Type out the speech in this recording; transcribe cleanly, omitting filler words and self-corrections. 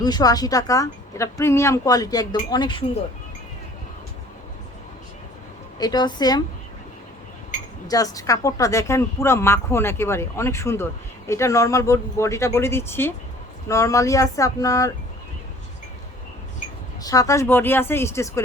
280 টাকা। এটা premium quality, একদম অনেক সুন্দর। এটাও সেম, জাস্ট কাপড়টা দেখেন পুরো মাখন একেবারে, অনেক সুন্দর। এটা নর্মাল বডিটা বলে দিচ্ছি, নর্মালি আছে আপনার 27 বডি আছে, স্টিচ করে।